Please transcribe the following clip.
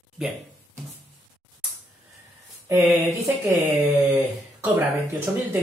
Bien. Dice que cobra 28.000 de